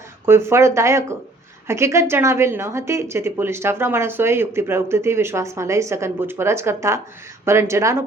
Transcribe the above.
કોઈ ફળદાયક હકીકત જણાવેલ ન હતી, જેથી પોલીસ સ્ટાફના માણસોએ યુક્તિ પ્રયુક્તિથી વિશ્વાસમાં લઈ સઘન પૂછપરછ કરતા મરણ જનારનો.